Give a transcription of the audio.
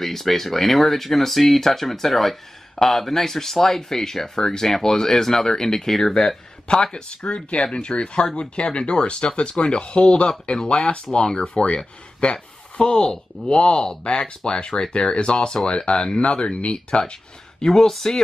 These basically. Anywhere that you're going to see, touch them, etc. Like the nicer slide fascia, for example, is another indicator of that. Pocket screwed cabinetry with hardwood cabinet doors, stuff that's going to hold up and last longer for you. That full wall backsplash right there is also another neat touch. You will see